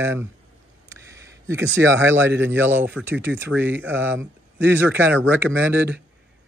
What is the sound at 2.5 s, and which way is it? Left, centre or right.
Speech, centre.